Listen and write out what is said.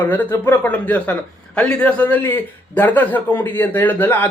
ಅಂದರೆ ತ್ರಿಪುರಕೊಂಡಂ ದೇವಸ್ಥಾನ. ಅಲ್ಲಿ ದೇವಸ್ಥಾನದಲ್ಲಿ ದರ್ಗಾ ಸೇರ್ಕೊಂಡ್ಬಿಟ್ಟಿದೆ ಅಂತ ಹೇಳಿದ್ನಲ್ಲ, ಆ.